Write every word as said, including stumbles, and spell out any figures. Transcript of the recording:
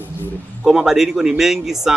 Vizuri. Kwa mabadiliko ni mengi sana.